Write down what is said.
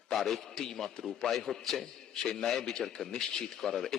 তার একটি মাত্র উপায় হচ্ছে সেই ন্যায় বিচারকে নিশ্চিত করার।